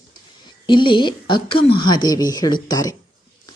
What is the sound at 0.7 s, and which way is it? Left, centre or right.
A woman's voice, centre.